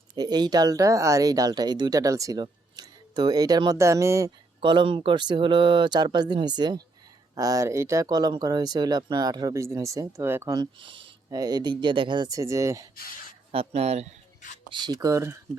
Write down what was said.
এই ডালটা আর এই ডালটা, এই দুইটা ডাল ছিল। তো এইটার মধ্যে আমি কলম করছি হলো 4-5 দিন হয়েছে, আর এইটা কলম করা হয়েছে হলো আপনার 18-20 দিন হয়েছে। তো এখন এদিক দিয়ে দেখা যাচ্ছে যে আপনার শিকড়।